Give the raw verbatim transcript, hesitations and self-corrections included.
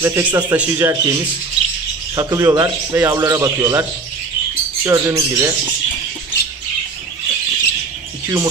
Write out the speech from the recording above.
Ve Teksas taşıyıcı erkeğimiz takılıyorlar ve yavrulara bakıyorlar. Gördüğünüz gibi iki yumurta.